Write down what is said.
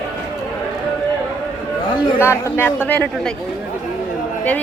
దాంట్లో మెత్తమైనట్టుంటాయి. మేము.